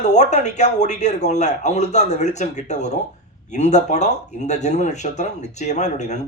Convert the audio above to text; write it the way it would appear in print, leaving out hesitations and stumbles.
அந்த ஓட்டம் நிக்காம ஓடிட்டே இருக்கும்ல, அவங்களுக்கு தான் அந்த வெளிச்சம் கிட்ட வரும். இந்த படம், இந்த ஜென்ம நட்சத்திரம் நிச்சயமா என்னுடைய நண்பர்.